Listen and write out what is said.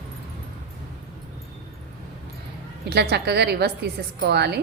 ఇట్లా చక్కగా రివర్స్ తీసేసుకోవాలి.